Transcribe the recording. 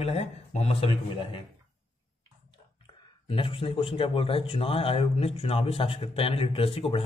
मिला है? मोहम्मद शमी को मिला है। नेक्स्ट क्वेश्चन क्या बोल रहा है, चुनाव आयोग ने चुनावी साक्षरता यानी लिटरेसी को बढ़ाने।